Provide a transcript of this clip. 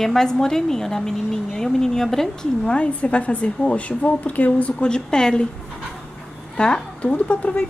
É mais moreninho, né, menininha? E o menininho é branquinho. Ai, você vai fazer roxo? Vou, porque eu uso cor de pele, tá? Tudo pra aproveitar.